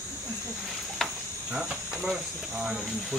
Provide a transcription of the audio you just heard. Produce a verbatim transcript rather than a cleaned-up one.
হা? আমাৰ আছে।